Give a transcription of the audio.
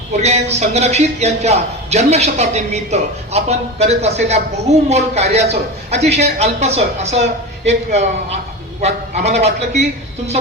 उर्ग्येन संघरक्षित यांच्या जन्मशताब्दीनिमित्त आपण करीत असलेल्या बहुमोल कार्याचं अतिशय अल्पसं असं एक आम्हाला वाटलं की तुमचं.